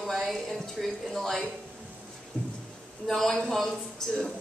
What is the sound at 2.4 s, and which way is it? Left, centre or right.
Speech, centre.